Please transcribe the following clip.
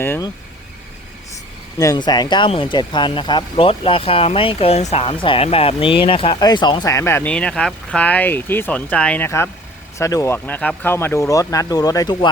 197,000นะครับ รถราคาไม่เกิน 300,000 แบบนี้นะครับ เอ้ย 200,000 แบบนี้นะครับ ใครที่สนใจนะครับ สะดวกนะครับ เข้ามาดูรถนัดดูรถได้ทุกวัน